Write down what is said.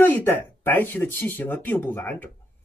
这一带白棋的棋形啊并不完整。